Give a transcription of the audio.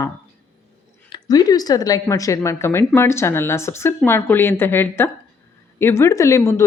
Video ಇಷ್ಟ ಆದರೆ like ಮಾಡಿ, ಶೇರ್ ಮಾಡಿ, ಕಮೆಂಟ್ ಮಾಡಿ, ಚಾನಲ್ನ ಸಬ್ಸ್ಕ್ರೈಬ್ ಮಾಡ್ಕೊಳ್ಳಿ ಅಂತ ಹೇಳ್ತಾ ಈ ವಿಡಿಯೋದಲ್ಲಿ ಮುಂದುವರಿ.